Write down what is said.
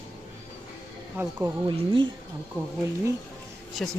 Алкоголь ні, алкоголь ні. Зараз.